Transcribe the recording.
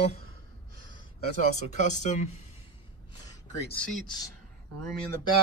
That's also custom. Great seats, roomy in the back.